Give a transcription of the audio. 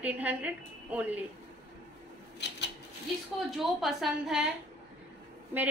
1300 only. जिसको जो पसंद है मेरे।